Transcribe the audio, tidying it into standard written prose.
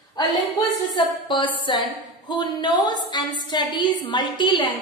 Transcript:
A linguist is a person who knows and studies multi-languages.